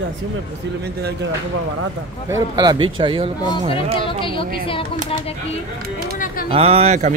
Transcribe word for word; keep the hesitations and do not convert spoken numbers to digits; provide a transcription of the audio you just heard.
Así, hombre, posiblemente hay que la ropa barata. Pero para las bichas, ahí, solo para las mujeres. No, pero es que lo que yo quisiera comprar de aquí es una camisa. Ah, camisa.